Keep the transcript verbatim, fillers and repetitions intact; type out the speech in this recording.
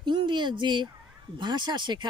ইংরেজি ভাষা শেখা।